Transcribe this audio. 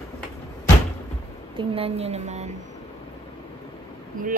Tingnan nyo naman. Mula